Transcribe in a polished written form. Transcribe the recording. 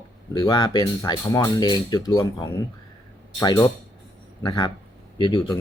หรือว่าเป็นสาย common นั่นเองจุดรวมของ ไฟลบ นะครับจะอยู่ตรง